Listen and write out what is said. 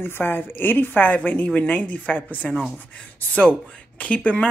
75, 85, and even 95% off. So keep in mind.